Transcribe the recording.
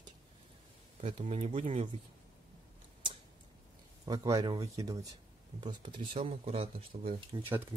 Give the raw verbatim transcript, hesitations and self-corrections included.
Поэтому мы не будем ее вы... в аквариум выкидывать. Мы просто потрясем аккуратно, чтобы ничатка.